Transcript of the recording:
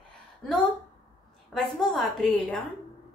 Но 8 апреля